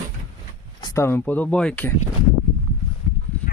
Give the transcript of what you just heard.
Ставимо подобайки.